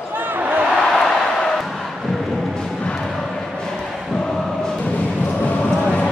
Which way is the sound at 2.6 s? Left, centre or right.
Centre.